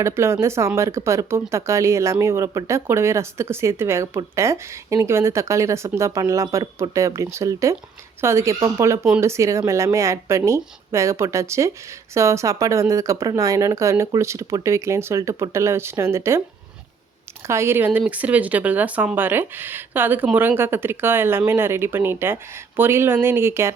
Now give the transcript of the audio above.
அடுப்பில் வந்து சாம்பாருக்கு பருப்பும் தக்காளி எல்லாமே ஊறப்பட்டேன். கூடவே ரசத்துக்கு சேர்த்து வேக போட்டேன். இன்றைக்கி வந்து தக்காளி ரசம் தான் பண்ணலாம் பருப்பு போட்டு அப்படின்னு சொல்லிட்டு. ஸோ அதுக்கு எப்போ போல் பூண்டு சீரகம் எல்லாமே ஆட் பண்ணி வேக போட்டாச்சு. ஸோ சாப்பாடு வந்ததுக்கப்புறம் நான் என்னென்னு குளிச்சுட்டு பொட்டு வைக்கலன்னு சொல்லிட்டு பொட்டெல்லாம் வச்சுட்டு வந்துட்டு காய்கறி வந்து மிக்சடு வெஜிடபிள் தான் சாம்பார். ஸோ அதுக்கு முருங்கைக்காய் கத்திரிக்காய் எல்லாமே நான் ரெடி பண்ணிட்டேன். பொரியல் வந்து இன்றைக்கி கேரட்.